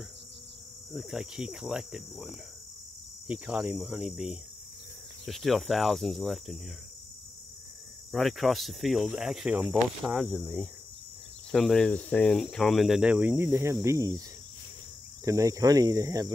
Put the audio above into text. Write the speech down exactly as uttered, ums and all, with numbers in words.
Looks like he collected one. He caught him a honeybee. There's still thousands left in here. Right across the field, actually on both sides of me, somebody was saying, commented today, well, you need to have bees to make honey to have.